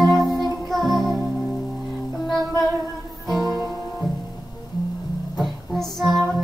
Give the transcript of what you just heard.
I think I remember a thing. As I